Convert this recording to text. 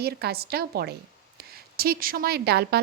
কাজটাও পড়ে। ঠিক সময় ডালপালা।